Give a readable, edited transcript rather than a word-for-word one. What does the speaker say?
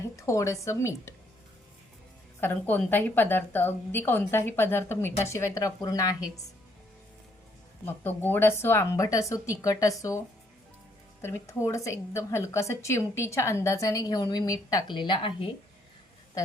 थोडंसं मीठ, कारण कोणताही पदार्थ, अगदी कोणताही पदार्थ मिठाशिवाय तर अपूर्ण आहेच. मग तो गोड असो, आंबट असो, तिखट असो. तर मी थोडंसं एकदम हलकंसं चिमटीच्या अंदाजाने घेऊन मी मीठ टाकलेलं आहे. तर.